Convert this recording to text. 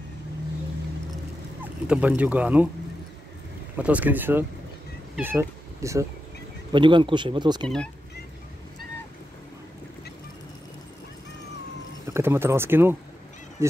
Это бандюгану. Матроскин, иди сюда. Иди сюда. Иди сюда. Бандюган, кушай. Матроскин, на. Так это Матроскину. Иди.